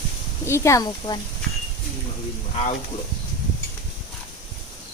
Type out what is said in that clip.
ઈ ક્યાં મૂકવાનું? આ ઉકળો.